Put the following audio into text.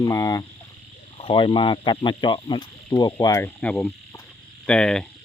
มา คอยมากัดมาเจาะมาตัวควายนะครับผม แต่